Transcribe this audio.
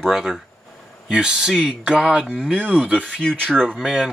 Brother. You see, God knew the future of mankind.